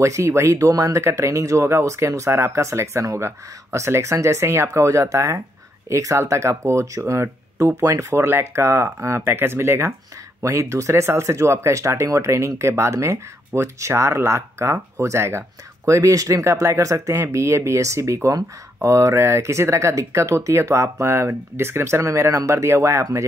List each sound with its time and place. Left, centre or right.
0.0 s speech: right